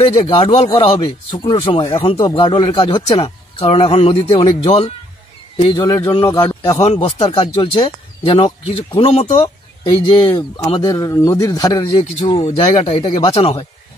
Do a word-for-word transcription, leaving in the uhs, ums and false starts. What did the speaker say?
যে গার্ডওয়াল করা হবে শুকনোর সময়, এখন তো গার্ডওয়ালের কাজ হচ্ছে না, কারণ এখন নদীতে অনেক জল, এই জলের জন্য গার্ড এখন বস্তার কাজ চলছে, যেন কিছু কোনো মতো এই যে আমাদের নদীর ধারের যে কিছু জায়গাটা এটাকে বাঁচানো হয়।